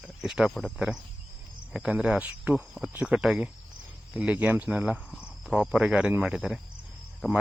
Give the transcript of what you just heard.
ಇಷ್ಟಪಡುತ್ತಾರೆ. ಯಾಕಂದರೆ ಅಷ್ಟು ಅಚ್ಚುಕಟ್ಟಾಗಿ ಇಲ್ಲಿ ಗೇಮ್ಸ್ನೆಲ್ಲ ಪ್ರಾಪರಾಗಿ ಅರೇಂಜ್ ಮಾಡಿದ್ದಾರೆ.